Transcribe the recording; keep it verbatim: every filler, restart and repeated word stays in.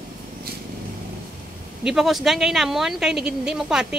Gipakusgan kay namon kay hindi magpati.